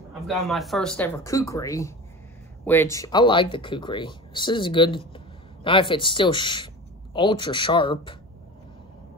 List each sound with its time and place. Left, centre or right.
0.3 s speech: centre